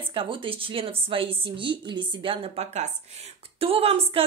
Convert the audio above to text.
Кого-то из членов своей семьи или себя на показ. Кто вам сказал?